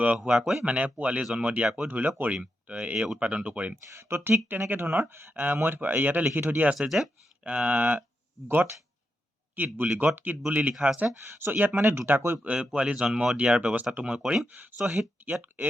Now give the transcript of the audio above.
হোৱাকৈ, মানে পোৱালি জন্ম দিয়াকৈ ধৰি লওক কৰিম, এই উৎপাদনটো কৰিম। তো ঠিক তেনেকৈ ধৰণৰ মই ইয়াতে লিখি থৈ দিয়া আছে যে গট কিট বুলি লিখা আছে। চ' ইয়াত মানে দুটাকৈ পোৱালি জন্ম দিয়াৰ ব্যৱস্থাটো মই কৰিম। চ' সেই ইয়াত।